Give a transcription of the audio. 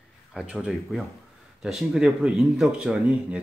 갖춰져 있고요. 자, 싱크대 옆으로 인덕션이